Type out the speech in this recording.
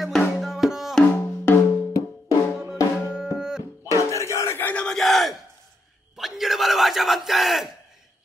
ಮಾತರಿಗಳ ಕೈ ನಮಗೆ ಪಂಜಿಡು ಬಲವಾಶ ಬಂತೆ.